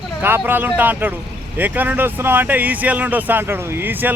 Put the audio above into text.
కాపురాలు ఉంటా అంటాడు. ఎక్కడ నుండి వస్తున్నావు అంటే ఈసీఎల్ నుండి వస్తా అంటాడు. ఈసీఎల్.